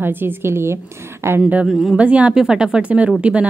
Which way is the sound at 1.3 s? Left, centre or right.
Right.